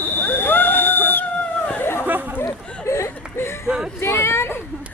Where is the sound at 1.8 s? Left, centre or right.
Left.